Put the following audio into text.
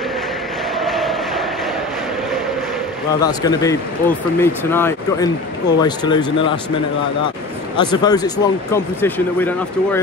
Well, that's going to be all from me tonight. Gutting always to lose in the last minute like that. I suppose it's one competition that we don't have to worry